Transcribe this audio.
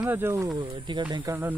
ଯୋଉ ଏଠିକା ଢେଙ୍କାନାଳ।